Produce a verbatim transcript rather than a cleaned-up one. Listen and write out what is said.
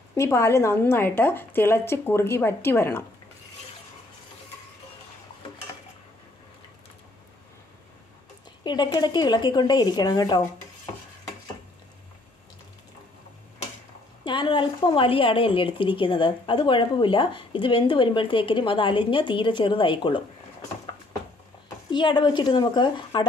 ഇനി പാല് നന്നായിട്ട് തിളച്ച് കുറുകി വറ്റി വരണം. ഇടയ്ക്കിടയ്ക്ക് ഇളക്കിക്കൊണ്ടേ ഇരിക്കണം കേട്ടോ. ഞാനൊരല്പം വലിയ അടയല്ലേ എടുത്തിരിക്കുന്നത്, അത് കുഴപ്പമില്ല. ഇത് വെന്ത് വരുമ്പോഴത്തേക്കിനും അത് അലിഞ്ഞ് തീരെ ചെറുതായിക്കൊള്ളും. ഈ അട വെച്ചിട്ട് നമുക്ക് അട